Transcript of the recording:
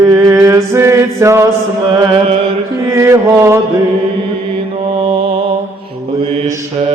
Близиться смерті година, лише.